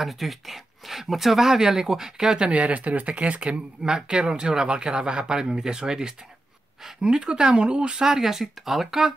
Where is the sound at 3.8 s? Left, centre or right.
Centre.